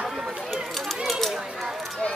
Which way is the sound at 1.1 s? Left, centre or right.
Centre.